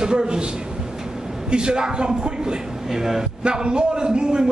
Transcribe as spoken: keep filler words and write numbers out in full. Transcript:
Of urgency. He said, I come quickly. Amen. Now the Lord is moving.